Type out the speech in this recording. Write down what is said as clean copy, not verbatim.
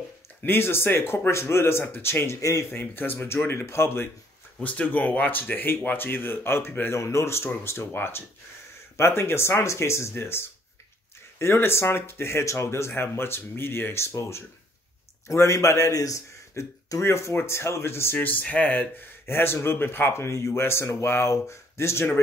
Needless to say, a corporation really doesn't have to change anything because the majority of the public will still go and watch it. They hate watch it. Either other people that don't know the story will still watch it. But I think in Sonic's case is this. They know that Sonic the Hedgehog doesn't have much media exposure. What I mean by that is the 3 or 4 television series it's had, it hasn't really been popular in the U.S. in a while. This generation